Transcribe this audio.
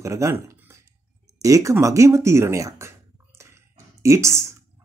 කරගන්න. ඒක මගේම තීරණයක්. It's